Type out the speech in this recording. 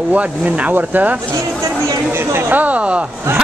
عواد من عورتا. مدير التربية.